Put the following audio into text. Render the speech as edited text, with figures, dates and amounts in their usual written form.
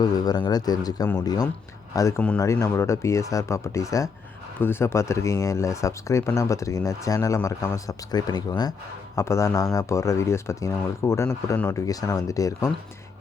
விவரங்களை தெரிஞ்சுக்க முடியும். அதுக்கு முன்னாடி நம்மளோட பிஎஸ்ஆர் ப்ராப்பர்ட்டிஸை புதுசாக பார்த்துருக்கீங்க, இல்லை சப்ஸ்கிரைப் பண்ணால் பார்த்துருக்கீங்கன்னா சேனலை மறக்காமல் சப்ஸ்கிரைப் பண்ணிக்கோங்க. அப்போ தான் நாங்கள் போடுற வீடியோஸ் பார்த்திங்கன்னா உங்களுக்கு உடனுக்குடன் நோட்டிஃபிகேஷனாக வந்துகிட்டே இருக்கும்.